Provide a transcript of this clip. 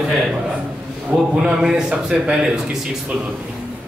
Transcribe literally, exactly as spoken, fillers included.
है हमारा, वो पूना में सबसे पहले उसकी सीट्स फुल होती हैं।